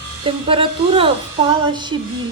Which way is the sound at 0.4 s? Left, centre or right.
Centre.